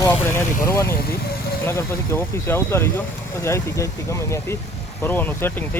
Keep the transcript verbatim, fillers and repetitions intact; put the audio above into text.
આપણે ત્યાંથી ભરવાની હતી, નગર પછી કે ઓફિસે આવતા રહીજો. પછી અહીંથી ક્યાંકથી ગમે ત્યાંથી ભરવાનું સેટિંગ થઈ.